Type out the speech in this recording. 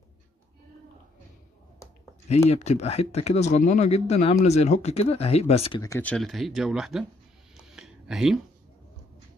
هي بتبقى حتة كده صغننه جدا عامله زي الهوك كده اهي، بس كده كده اتشالت اهي. دي أول واحدة اهي.